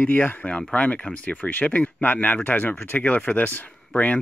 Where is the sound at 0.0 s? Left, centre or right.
Left.